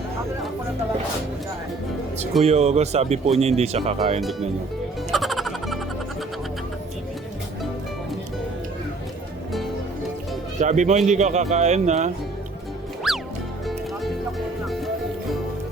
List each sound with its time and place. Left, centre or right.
2.4 s speech: right
4.2 s speech: centre
5.1 s music: centre
10.6 s speech: right
13.1 s music: centre